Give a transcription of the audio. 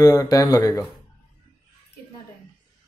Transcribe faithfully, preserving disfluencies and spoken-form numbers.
Time लगेगा। कितना time?